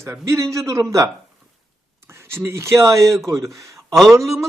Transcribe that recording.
Birinci durumda şimdi 2A'ya koydu. Ağırlığımız